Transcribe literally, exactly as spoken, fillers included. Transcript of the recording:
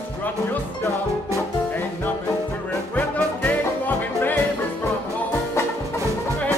Strut your stuff, ain't nothing to it with those cakewalking babies from home.